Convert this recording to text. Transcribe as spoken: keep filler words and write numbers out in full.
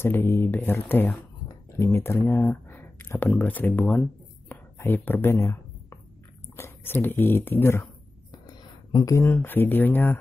C D I B R T ya, limiternya delapan belas ribuan, Hyperband ya, C D I Tiger. Mungkin videonya.